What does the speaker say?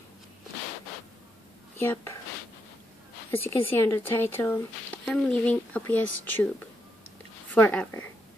Yep. As you can see on the title, I'm leaving LPSTube forever.